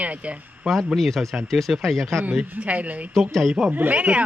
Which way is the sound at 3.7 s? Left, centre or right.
Right.